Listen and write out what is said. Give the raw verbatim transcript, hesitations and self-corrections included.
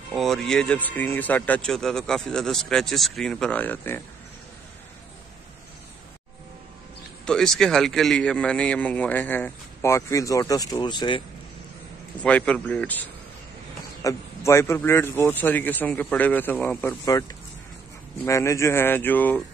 और ये जब स्क्रीन के साथ टच होता है तो काफ़ी ज़्यादा स्क्रैचेस स्क्रीन पर आ जाते हैं। तो इसके हल के लिए मैंने ये मंगवाए हैं पाक wheels auto store से वाइपर ब्लेड्स। अब वाइपर ब्लेड्स बहुत सारी किस्म के पड़े हुए थे वहाँ पर, बट मैंने जो है जो।